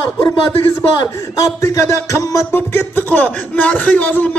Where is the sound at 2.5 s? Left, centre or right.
Left.